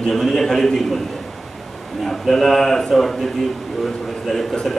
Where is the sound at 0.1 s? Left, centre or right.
Centre.